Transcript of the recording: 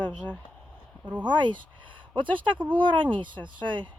Вже ругаєш. Оце ж так було раніше. Ще.